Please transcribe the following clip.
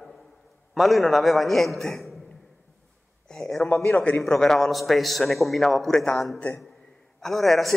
Ma lui non aveva niente. Era un bambino che rimproveravano spesso e ne combinava pure tante. Allora era